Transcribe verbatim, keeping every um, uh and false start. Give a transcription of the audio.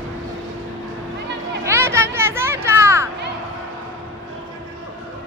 Entra, Andreas, entra!